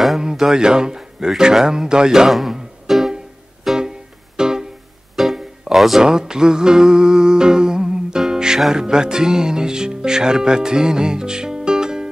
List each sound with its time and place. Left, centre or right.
0.2 s speech: centre
2.9 s music: centre
6.0 s music: centre
8.7 s speech: centre